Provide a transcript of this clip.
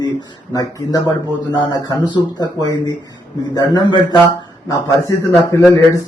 నా కింద పడిపోతున్నా, నా కన్ను చూపు తక్కువైంది, మీకు దండం పెడతా, నా పరిస్థితి, నా పిల్లలు ఏడుస్తున్నారు.